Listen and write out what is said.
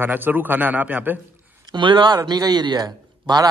खाना जरूर खाना आना आप यहाँ पे। मुझे लगा आर्मी का ही एरिया है, बाहर।